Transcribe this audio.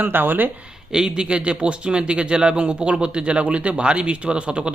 তাহলে এই দিকে যে পশ্চিমের দিকে জেলা এবং উপকূলবর্তী জেলাগুলিতে ভারী বৃষ্টিপাতের সতর্কতা।